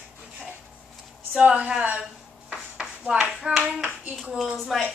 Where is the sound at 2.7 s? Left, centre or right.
Right.